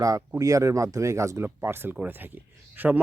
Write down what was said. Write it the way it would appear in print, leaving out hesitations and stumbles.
কুরিয়ারের মাধ্যমে গাছগুলো পার্সেল করে থাকি।